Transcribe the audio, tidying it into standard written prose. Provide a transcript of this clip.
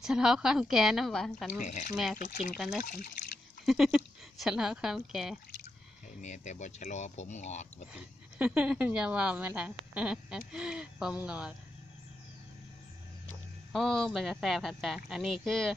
ชะลอความแก่นำบ่ คันแม่สิกินก่อนเด้อ ชะลอความแก่ ไอ้เนี่ยแต่บ่ชะลอผมหงอกบ่ติ อย่าเว้าแม่ล่ะ ผมหงอก โอ้ เป็นตาแซ่บค่ะจ้ะ อันนี้คือ